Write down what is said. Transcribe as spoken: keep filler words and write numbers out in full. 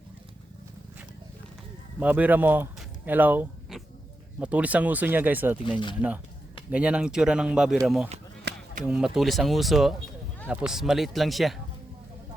Baboy ramo. Hello. Matulis ang uso niya, guys. Oh, tingnan niyo. Ano? Ganyan ang itsura ng baboy ramo. Yung matulis ang uso, tapos maliit lang siya.